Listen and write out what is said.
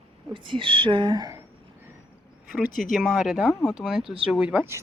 Оці ж frutti di mare, да? От вони тут живуть, бачите?